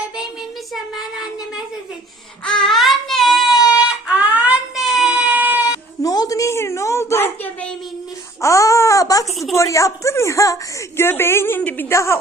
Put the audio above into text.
Göbeğim inmiş, hemen anneme seslen. Anne! Anne! Ne oldu Nehir, ne oldu? Bak göbeğim inmiş. Aa bak spor yaptın ya. Göbeğin indi bir daha.